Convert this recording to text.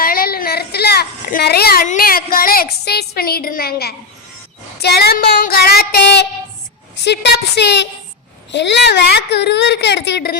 காலையில் நேரத்தில் நிறைய அண்ணன் அக்காலும் எக்ஸசைஸ் பண்ணிட்டு இருந்தாங்க. சிலம்பம், கராத்தே, சிட்டப்ஸு எல்லாம் வேக்கு விறுவிறுக்கு எடுத்துக்கிட்டு இருந்தாங்க.